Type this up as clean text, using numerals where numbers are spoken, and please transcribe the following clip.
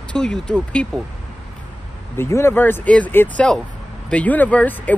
To you through people. The universe is itself. The universe, it